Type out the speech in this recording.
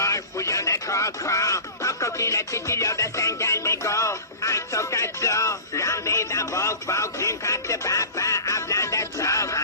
Bu yana koko. Koko kile çekiliyor da sen gelme go. Ay çok acı. Randevuda bok bok. Dün kalktı baba. Ablan da çok.